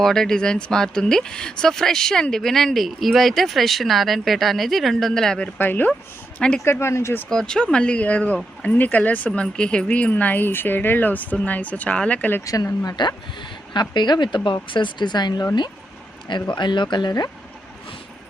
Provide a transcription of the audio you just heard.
Border designs మారుతుంది. So fresh అండి, వినండి, ఇవైతే ఫ్రెష్ నారాయణపేట అనేది 250 రూపాయలు. అండ్ ఇక్కడ మనం చూసుకోవచ్చు మళ్ళీ అదిగో అన్ని కలర్స్ మనకి హెవీ ఉన్నాయి, షేడెడ్లో వస్తున్నాయి. సో చాలా కలెక్షన్ అనమాట హ్యాపీగా విత్ బాక్సెస్ డిజైన్లోని. అదిగో ఎల్లో కలర్.